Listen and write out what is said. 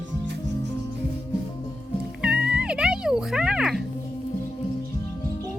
ได้อยู่ค่ะ